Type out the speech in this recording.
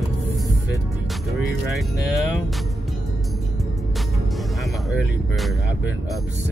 53 right now. And I'm an early bird. I've been up